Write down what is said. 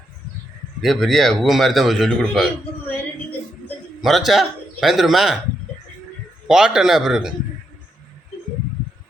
இதே பெரிய உங்க மாதிரி தான் போய் சொல்லிக் கொடுப்பாங்க. முறைச்சா பயந்துருமா? போட்டேன்னா அப்புறம் இருக்கு.